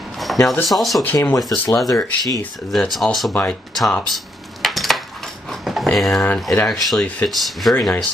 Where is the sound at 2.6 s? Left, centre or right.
Centre.